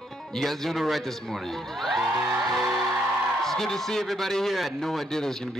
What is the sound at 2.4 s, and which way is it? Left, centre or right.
Music, centre.